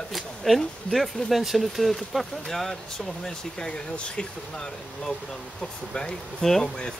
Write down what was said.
En durven de mensen het te pakken? Ja, sommige mensen die kijken er heel schichtig naar en lopen dan toch voorbij. Of komen even.